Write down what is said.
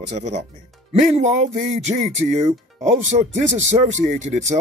Whatever that means. Meanwhile, the GTU also disassociated itself.